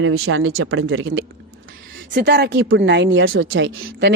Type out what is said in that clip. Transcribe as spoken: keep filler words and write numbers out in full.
విషయాన్ని చెప్పడం జరిగింది. సితారాకి ఇప్పుడు నైన్ ఇయర్స్ వచ్చాయి. తన.